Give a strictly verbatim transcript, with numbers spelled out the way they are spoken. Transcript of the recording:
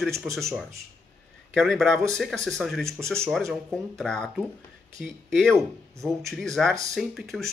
Direitos possessórios? Quero lembrar a você que a cessão de direitos possessórios é um contrato que eu vou utilizar sempre que eu